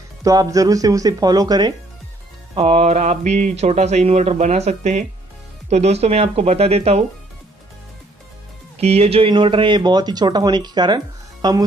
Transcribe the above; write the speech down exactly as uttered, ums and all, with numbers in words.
तो आप ज़रूर से उसे फॉलो करें और आप भी छोटा सा इन्वर्टर बना सकते हैं। तो दोस्तों मैं आपको बता देता हूँ कि ये जो इन्वर्टर है ये बहुत ही छोटा होने के कारण हम।